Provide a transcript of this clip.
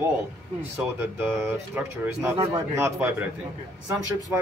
Wall so that the structure is not vibrating. Not vibrating. Okay. Some ships